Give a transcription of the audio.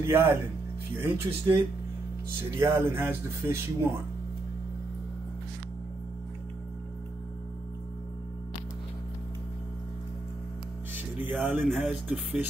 Island. If you're interested, City Island has the fish you want. City Island has the fish.